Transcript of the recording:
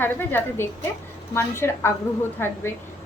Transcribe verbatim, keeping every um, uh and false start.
ছাড়বে, যাতে দেখতে মানুষের আগ্রহ থাকবে।